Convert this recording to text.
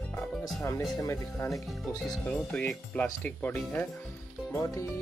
आप अगर सामने से मैं दिखाने की कोशिश करूँ तो ये एक प्लास्टिक बॉडी है, बहुत ही।